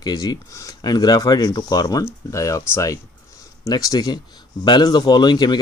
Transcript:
kg and graphite into carbon dioxide. Next देखिए, balance the following chemical.